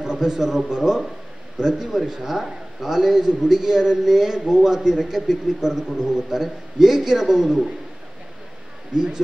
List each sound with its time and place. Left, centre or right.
0.0 s a man's voice: centre
8.9 s speech: right